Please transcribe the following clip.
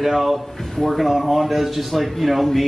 Out working on Hondas, just like, you know, me.